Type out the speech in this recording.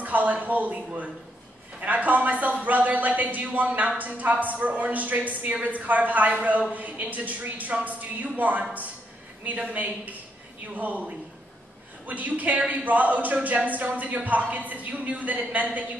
Call it Holywood. And I call myself brother like they do on mountaintops where orange-draped spirits carve high row into tree trunks. Do you want me to make you holy? Would you carry raw ocho gemstones in your pockets if you knew that it meant that you